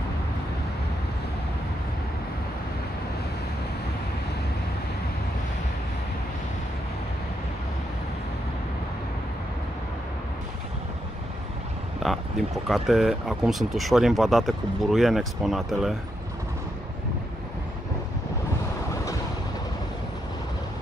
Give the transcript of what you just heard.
Da, din păcate, acum sunt ușor invadate cu buruieni exponatele.